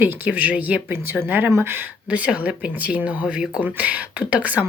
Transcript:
Які вже є пенсіонерами, досягли пенсійного віку. Тут так само.